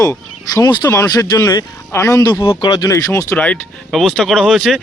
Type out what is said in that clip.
সমস্ত মানুষের জন্য আনন্দ উপভোগ করার জন্য এই সমস্ত রাইড ব্যবস্থা করা হয়েছে।